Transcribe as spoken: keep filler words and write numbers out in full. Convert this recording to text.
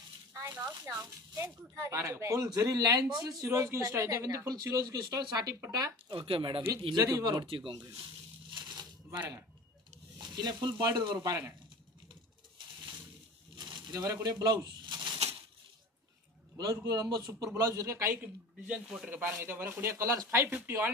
I'm out now. Then பாருங்க, full zari lines Swarovski style. இது வந்து ஃபுல் சிரோஸ்கி ஸ்டைல் சாட்டி பட்டா. Okay madam, With zari வரும். முடிச்சுக்கோங்க. பாருங்க, கீழே ஃபுல் பார்டர் வரும் பாருங்க. இது வரக்கூடிய பிளவுஸ், பிளவுஸ்க்கு ரொம்ப சூப்பர் பிளவுஸ் இருக்கு. கைக்கு டிசைன் போட்டிருக்கு பாருங்க. இது வரக்கூடிய colours five fifty.